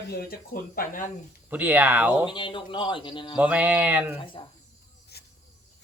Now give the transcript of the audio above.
เลยจะคนไปนั่น ผู้เดียว โอ้ แม่ใหญ่นกน้อยกันนะ บ่แม่น ไปจ้ะ